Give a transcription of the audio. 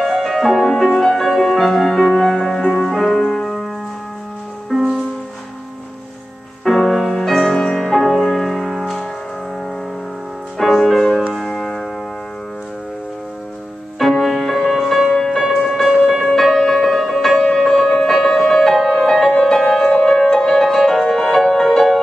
(no speech)